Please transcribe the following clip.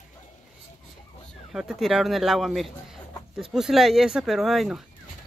Ahorita tiraron el agua, miren. Les puse la esa, pero ay no.